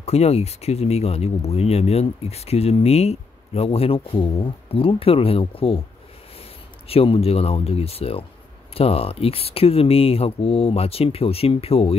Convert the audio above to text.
그냥 excuse me가 아니고 뭐였냐면 excuse me 라고 해놓고 물음표를 해놓고 시험 문제가 나온 적이 있어요. 자, excuse me 하고 마침표, 쉼표.